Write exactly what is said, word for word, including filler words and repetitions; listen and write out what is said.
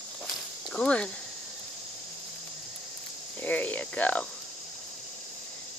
Go on. There you go.